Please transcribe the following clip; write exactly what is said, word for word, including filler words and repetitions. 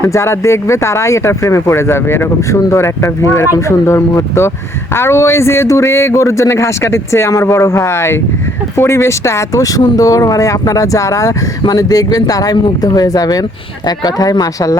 যারা দেখবে তারাই এটার প্রেমে পড়ে যাবে, এরকম সুন্দর একটা ভিউ, এরকম সুন্দর মুহূর্ত। আর ওই যে দূরে গরুর জন্য ঘাস কাটিচ্ছে আমার বড় ভাই। পরিবেশটা এত সুন্দর, মানে আপনারা যারা মানে দেখবেন তারাই মুগ্ধ হয়ে যাবেন এক কথায়, মাশাল্লাহ।